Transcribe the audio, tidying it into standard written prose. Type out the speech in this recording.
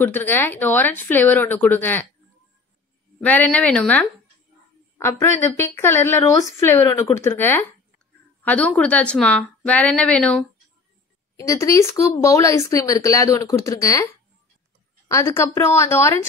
கொடுத்துருங்க. இந்த orange flavour ஒன்று கொடுங்க. வேறு என்ன வேணும் மேம்? அப்புறம் இந்த பிங்க் கலரில் ரோஸ் ஃப்ளேவர் ஒன்று கொடுத்துருங்க. அதுவும் கொடுத்தாச்சுமா. வேறு என்ன வேணும்? இந்த 3 scoop Pavul ice cream இருக்குல்ல, அது ஒன்று கொடுத்துருங்க. அதுக்கப்புறம் அந்த ஆரஞ்சு